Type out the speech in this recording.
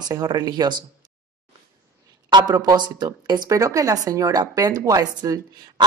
Consejo religioso. A propósito, espero que la señora Entwistle.